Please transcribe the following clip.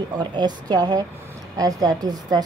और S क्या है? S that is the